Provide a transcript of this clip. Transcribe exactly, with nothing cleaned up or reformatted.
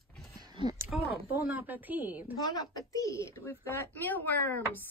Oh, bon appetit. Bon appetit. We've got mealworms.